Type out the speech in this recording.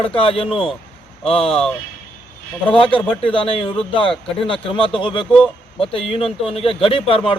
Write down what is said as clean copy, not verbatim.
ಏನು ಪ್ರಭಾಕರ್ ಭಟ್ ಇದ್ದಾನೆ, ಈ ವಿರುದ್ಧ ಕಠಿಣ ಕ್ರಮ ತಗೋಬೇಕು ಮತ್ತು ಈನಂತವನಿಗೆ ಗಡಿ ಪಾರ್ ಮಾಡಬೇಕು.